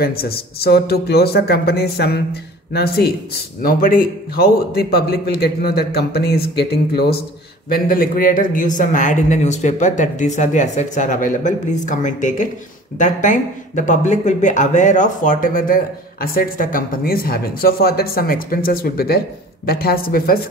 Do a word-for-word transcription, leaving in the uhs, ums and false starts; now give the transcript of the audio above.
Expenses. So to close the company, some, now see, nobody, how the public will get to know that company is getting closed? When the liquidator gives some ad in the newspaper that these are the assets are available, please come and take it. That time the public will be aware of whatever the assets the company is having. So for that some expenses will be there. That has to be first.